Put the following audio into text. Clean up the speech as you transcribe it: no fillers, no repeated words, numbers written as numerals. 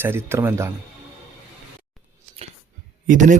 ചരിത്രം എന്താണ്? ഇതിനെ